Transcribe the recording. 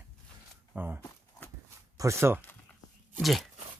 벌써 이제.